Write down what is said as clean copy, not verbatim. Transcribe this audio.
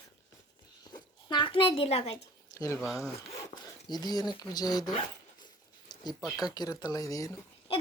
ನಾಲ್ಕನೇದಿಲ್ಲ guys. ಇಲ್ವಾ? ಇದು ಏನಕ್ಕೆ ವಿಜಯ ಇದು? ಈ ಪಕ್ಕಕ್ಕಿರುತ್ತಲ್ಲ, ಇದೇನು?